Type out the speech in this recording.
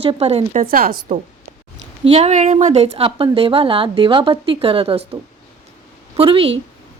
वाजेपर्यंतचा असतो. या वेळेमध्येच आपण देवाला दिवाबत्ती करत असतो. पूर्वी.